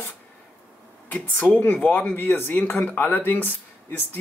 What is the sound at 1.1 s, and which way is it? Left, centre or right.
Speech, left.